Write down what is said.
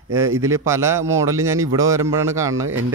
ഇതിൽ പല മോഡൽ ഞാൻ ഇവിടെ വരുമ്പോഴാണ് കാണുന്നത്. എന്റെ